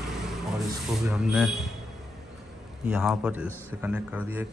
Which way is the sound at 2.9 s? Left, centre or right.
Centre.